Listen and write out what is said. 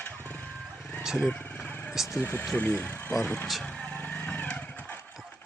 ছেলে স্ত্রী পুত্র নিয়ে পার হচ্ছে।